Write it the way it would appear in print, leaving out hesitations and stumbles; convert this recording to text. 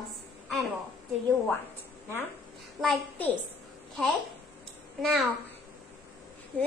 Animal do you want? Now, like this, okay? Now,